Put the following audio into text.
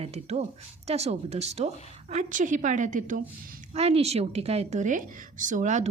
येतो, त्यासोबतच तो 8च्याही पाड्यात येतो. आणि शेवटी काय येतं रे? 16.